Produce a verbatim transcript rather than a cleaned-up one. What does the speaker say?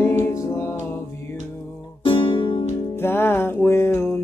Love you that will.